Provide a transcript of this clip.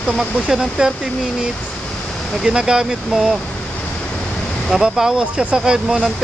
Tumakbo siya ng 30 minutes na ginagamit mo, nababawas siya sa card mo ng